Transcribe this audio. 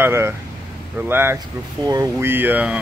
Gotta relax before we